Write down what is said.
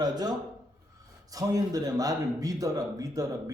하죠? 성인들의 말을 믿어라, 믿어라.